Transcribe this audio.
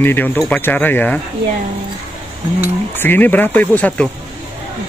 Ini dia untuk upacara ya. Iya. Segini berapa Ibu satu?